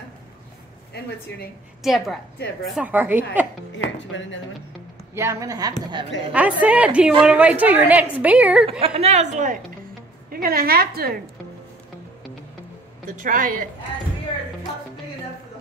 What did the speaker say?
And what's your name? Deborah. Deborah. Sorry. Hi. Here, do you want another one? Yeah, I'm going to have to have another I said, do you want to wait till your next beer? And I was like, you're going to have to try it. And we are the cup's big enough for the